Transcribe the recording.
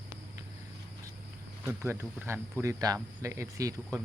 เพื่อนๆทุกท่านผู้ติดตามและ FC ทุกคน